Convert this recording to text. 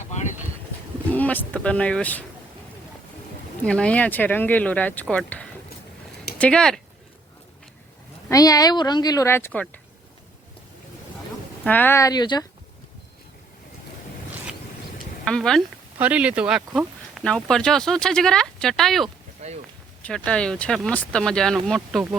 મસ્ત બનાવ્યું છે. અને અહીંયા છે રંગીલું રાજકોટ. જીગર, અહીંયા આવ્યું રંગીલું રાજકોટ. હા, આર્યું જો. આમ વન ફરી લીધું આખું. ના ઉપર જો શું છે જીગર? આ જટાયું, જટાયું છે, મસ્ત મજાનું મોટું.